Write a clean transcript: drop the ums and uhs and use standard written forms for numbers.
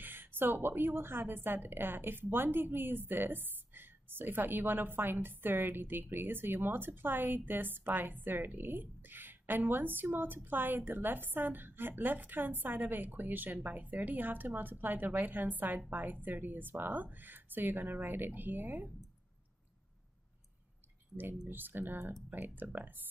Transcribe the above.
So what you will have is that if 1 degree is this, so if you want to find 30 degrees, so you multiply this by 30. And once you multiply the left hand side of the equation by 30, you have to multiply the right hand side by 30 as well. So you're going to write it here, and then you're just going to write the rest.